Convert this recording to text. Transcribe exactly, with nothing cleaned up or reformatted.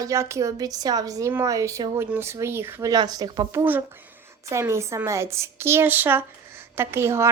Як і обіцяв, знімаю сьогодні своїх хвилястих папужок. Це мій самець Кеша, такий гарний.